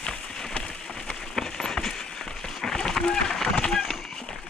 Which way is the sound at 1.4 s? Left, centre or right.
Centre.